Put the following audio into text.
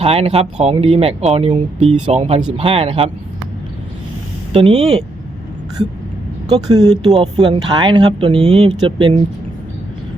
ท้ายนะครับของ D-Max All New ปี 2015 นะครับ ตัวนี้ ก็คือตัวเฟืองท้ายนะครับ ตัวนี้จะเป็น